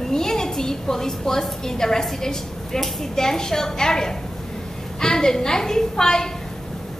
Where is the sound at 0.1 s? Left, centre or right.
Centre.